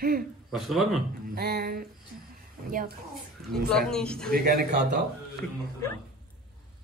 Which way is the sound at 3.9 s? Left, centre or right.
Centre.